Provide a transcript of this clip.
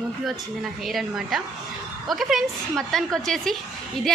స్మూత్గా వచ్చింది నా హెయిర్ అనమాట. ఓకే ఫ్రెండ్స్, మొత్తానికి వచ్చేసి ఇదే.